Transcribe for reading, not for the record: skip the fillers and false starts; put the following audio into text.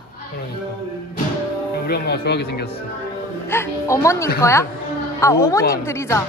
그러니까. 우리 엄마가 좋아하게 생겼어. 어머님 거야? 아, 어머님 드리자.